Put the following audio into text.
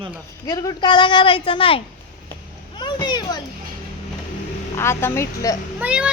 गिरगुट काला करायचं नाही. आता मिटलं.